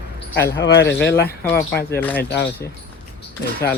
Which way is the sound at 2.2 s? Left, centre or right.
Left.